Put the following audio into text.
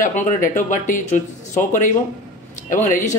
ଆପଣଙ୍କର date of ବାର୍ଥଟି show କରାଇବ ଏବଂ ରେଜିଷ୍ଟ୍ରେସନ।